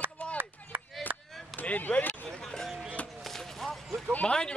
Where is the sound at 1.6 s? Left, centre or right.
Left.